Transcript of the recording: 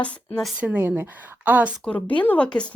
насінини. А аскорбінова кислота.